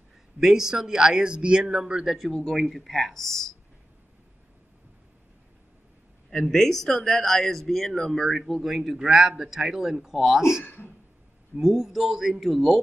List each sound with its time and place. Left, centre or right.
0.4 s speech: centre
2.1 s speech: centre
6.5 s speech: centre
8.9 s speech: centre
10.6 s speech: left
11.6 s speech: centre